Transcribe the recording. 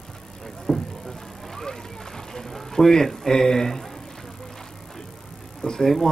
Muy bien, procedemos.